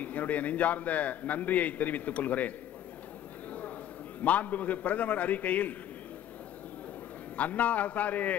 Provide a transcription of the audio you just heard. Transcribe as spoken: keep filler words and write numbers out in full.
என்னுடைய நெஞ்சார்ந்த நன்றியை தெரிவித்துக் கொள்கிறேன். மாண்புமிகு பிரதமர் அறிக்கையில் அண்ணா ஹசாரே.